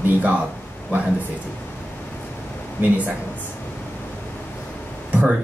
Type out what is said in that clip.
VGOD 150 milliseconds per